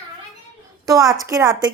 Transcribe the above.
তো আজকে রাতে।